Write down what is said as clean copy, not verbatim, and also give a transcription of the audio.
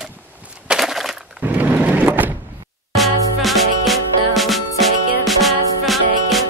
Take it down, take it fast from, take it.